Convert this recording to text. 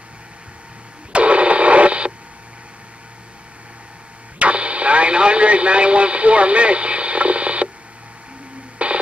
900 914 Mitch.